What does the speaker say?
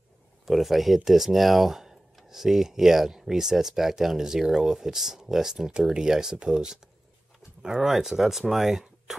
But if I hit this now, see, yeah, it resets back down to 0 if it's less than 30, I suppose. All right, so that's my